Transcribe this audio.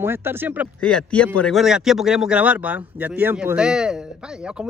Vamos a estar siempre. Sí, a tiempo, recuerden, a tiempo queremos grabar, va. Ya a tiempo. Sí. Yo como